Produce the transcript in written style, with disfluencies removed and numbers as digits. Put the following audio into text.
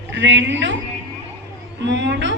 2 3.